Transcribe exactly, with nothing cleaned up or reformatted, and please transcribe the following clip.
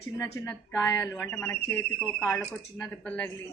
చిన్న చిన్న గాయాలు అంటే మనకి చేతికో కాళ్ళకో చిన్న దెబ్బలు తగిలి.